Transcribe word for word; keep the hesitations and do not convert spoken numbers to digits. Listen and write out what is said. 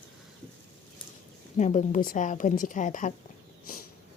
มาเบิ่งผู้สาวเพิ่นสิขายผัก.